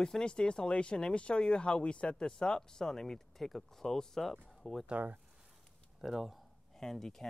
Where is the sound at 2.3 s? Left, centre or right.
Centre.